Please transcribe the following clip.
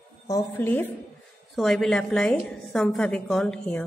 Of leaf. So I will apply some Fevicol here.